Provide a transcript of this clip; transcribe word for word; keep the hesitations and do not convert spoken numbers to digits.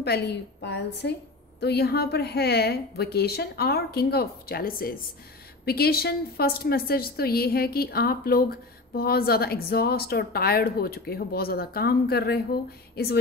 पहली पाइल से। तो यहाँ पर है वेकेशन और King of Chalices. Vacation first message तो ये है कि आप लोग बहुत ज़्यादा एग्जॉस्ट और टायर्ड हो चुके हो, बहुत ज़्यादा काम कर रहे हो, इस।